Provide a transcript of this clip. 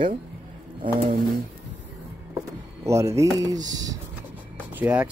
A lot of these. Jack.